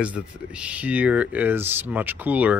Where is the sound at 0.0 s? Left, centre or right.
Centre.